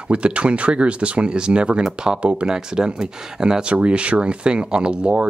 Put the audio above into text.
With the twin triggers, this one is never going to pop open accidentally, and that's a reassuring thing on a large